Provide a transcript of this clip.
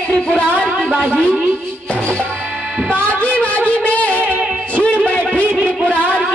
त्रिपुरार की बाजी, बाजी बाजी में छिड़ बैठी त्रिपुरार।